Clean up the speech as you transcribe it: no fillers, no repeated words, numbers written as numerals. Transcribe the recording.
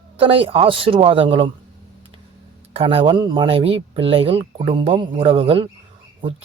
அத்தனை ஆசீர்வாதங்களும் கணவன், மனைவி, பிள்ளைகள், குடும்பம், உறவுகள்.